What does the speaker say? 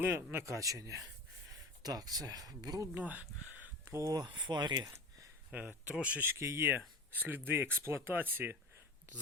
Але накачані. Так, це брудно по фарі. Трошечки є сліди експлуатації.